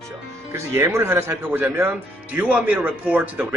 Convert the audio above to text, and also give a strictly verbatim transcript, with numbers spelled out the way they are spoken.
그래서 예문을 하나 살펴보자면 Do you want me to report to the